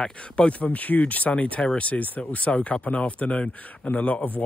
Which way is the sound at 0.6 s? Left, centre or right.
Left.